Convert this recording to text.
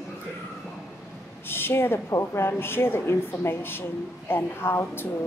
Share the program, share the information, and how to